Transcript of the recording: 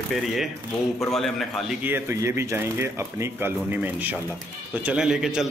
फिर ये वो ऊपर वाले हमने खाली किए, तो ये भी जाएंगे अपनी कॉलोनी में इंशाल्लाह। तो चलें लेके चलते।